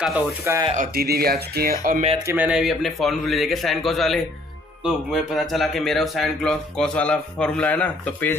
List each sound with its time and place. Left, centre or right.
0.6 s speech: right
0.9 s speech: right
2.1 s speech: centre